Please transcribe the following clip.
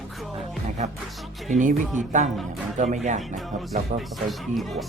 นะครับ ทีนี้วิธีตั้งเนี่ยมันก็ไม่ยากนะครับ เราก็เข้าไปที่หัว